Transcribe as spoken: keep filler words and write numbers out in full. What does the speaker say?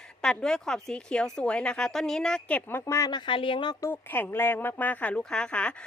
ตัดด้วยขอบสีเขียวสวยนะคะต้นนี้น่าเก็บมากๆนะคะ เลี้ยงนอกตู้แข็งแรงมากๆค่ะ ลูกค้าค่ะ